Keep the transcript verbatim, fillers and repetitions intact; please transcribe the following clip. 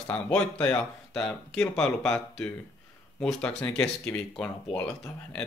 Voittaja. Tämä kilpailu päättyy muistaakseni keskiviikkona puolelta.